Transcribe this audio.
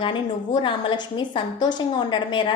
కానీ నువ్వు రామలక్ష్మి సంతోషంగా ఉండడమేరా.